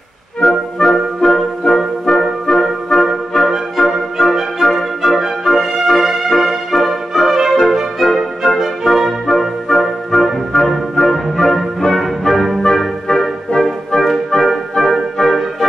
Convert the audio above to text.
(no speech)